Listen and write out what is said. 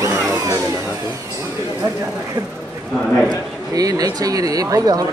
ले लेना। हाँ तो। हाँ, नहीं। ये नहीं चाहिए रे। हो गया।